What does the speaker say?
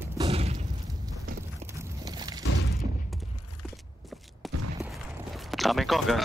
I'm in con, guys.